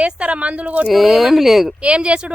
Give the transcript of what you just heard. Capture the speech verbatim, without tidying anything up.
చేస్తారా మందులు కొట్టుడు? ఏం లేదు. ఏం చేసుడు?